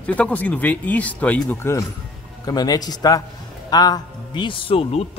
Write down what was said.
Vocês estão conseguindo ver isto aí no câmbio? A caminhonete está absolutamente.